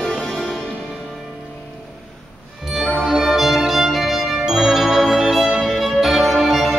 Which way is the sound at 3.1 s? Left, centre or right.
Centre.